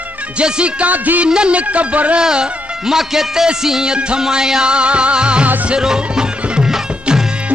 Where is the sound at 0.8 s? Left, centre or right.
Right.